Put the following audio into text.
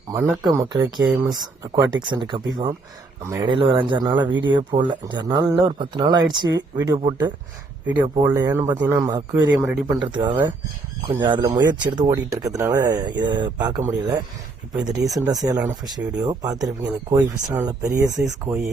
வணக்கம் மக்களே, KMS aquatics and guppy farm. நம்ம இடையில ஒரு 5-6 நாளாக வீடியோ போடல. 5-6 நாள் இல்லை, ஒரு 10 நாள் ஆயிடுச்சு வீடியோ போட்டு. வீடியோ போடல. ஏன்னு பார்த்தீங்கன்னா, நம்ம அக்வேரியம் ரெடி பண்ணுறதுக்காக கொஞ்சம் அதில் முயற்சி எடுத்து ஓடிட்டு இருக்கிறதுனால இதை பார்க்க முடியல. இப்போ இது ரீசெண்டாக சேலான ஃபிஷ் வீடியோ பார்த்துருப்பீங்க. இந்த கோழி ஃபிஷ்லாம் நல்ல பெரிய சைஸ் கோழி.